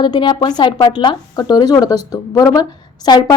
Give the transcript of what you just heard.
पद्धतीने आपण साईड पार्टला कटोरी जोडत असतो, बरोबर. Side part.